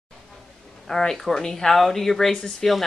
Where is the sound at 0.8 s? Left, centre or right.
Centre.